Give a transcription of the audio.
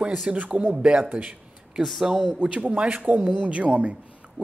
Conhecidos como betas, que são o tipo mais comum de homem.